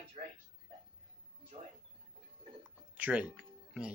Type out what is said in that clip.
Drake. Enjoy it. Drake. Yeah.